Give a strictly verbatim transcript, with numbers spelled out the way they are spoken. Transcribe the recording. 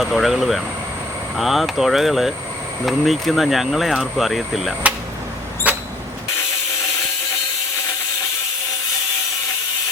തുഴകൾ വേണം. ആ തുഴകൾ നിർമ്മിക്കുന്ന ഞങ്ങളെ ആർക്കും അറിയത്തില്ല.